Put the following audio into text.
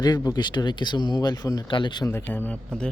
বুক স্টোরে কিছু মোবাইল ফোনের কালেকশন দেখাই আমি আপনাদের।